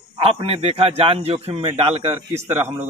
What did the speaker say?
आपने देखा जान जोखिम में डालकर किस तरह हम लोग।